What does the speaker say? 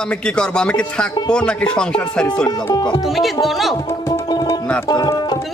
আমি কি করবো? আমি কি থাকবো নাকি সংসার ছাড়ি চলে যাবো? তুমি কি গণক? না তো। তুমি।